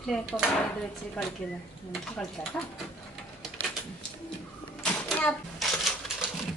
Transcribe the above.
കുറേ ഇത് വെച്ച് കളിക്കുന്നത് നമുക്ക് കളിക്കാം കേട്ടോ.